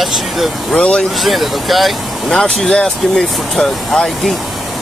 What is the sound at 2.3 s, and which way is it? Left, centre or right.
Speech, centre.